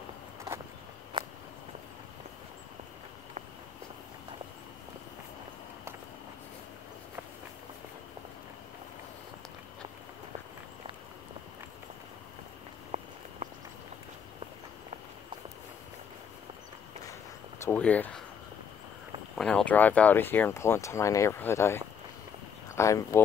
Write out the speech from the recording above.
It's weird. When I'll drive out of here and pull into my neighborhood, I will